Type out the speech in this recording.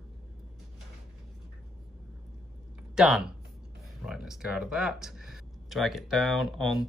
Done. Right, let's go out of that. Drag it down on.